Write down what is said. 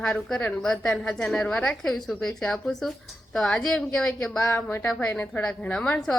સારું કરે ને બધાને હાજર નરવા રાખે એવી શુભેચ્છા આપું છું. તો આજે એમ કહેવાય કે બા, મોટા ભાઈને થોડા ઘણા માણસો.